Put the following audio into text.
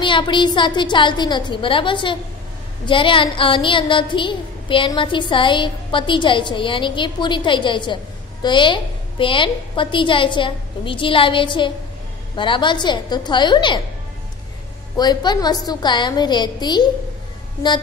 આપણી સાથે ચાલતી નથી, બરાબર છે? જ્યારે આની અંદરથી પેનમાંથી શાહી પતી જાય છે, યાની કે પૂરી થઈ જાય છે, તો એ પેન પતી જાય છે, તો બીજી લાવીએ છીએ, બરાબર છે? તો થયું ને, કોઈ પણ વસ્તુ કાયમ રહેતી નથી.